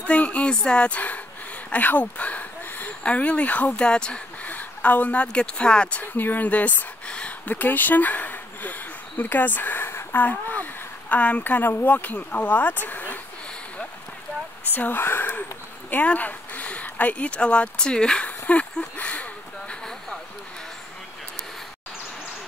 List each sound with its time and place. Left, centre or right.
0.0 s speech: left
4.5 s speech: left
6.1 s speech: left
14.7 s speech: left